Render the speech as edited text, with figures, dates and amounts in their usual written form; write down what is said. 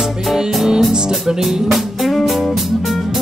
Been stepping in.